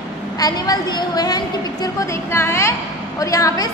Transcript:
Animal दिए हुए हैं, इनकी पिक्चर को देखना है और यहाँ पे।